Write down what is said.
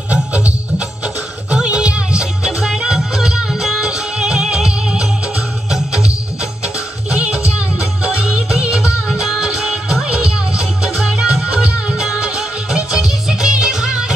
कोई आशिक बड़ा पुराना है। ये चांद कोई दीवाना है, कोई आशिक बड़ा पुराना है, पीछे किसके भाग।